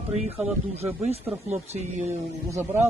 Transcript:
Приїхала дуже швидко, хлопці її забрали.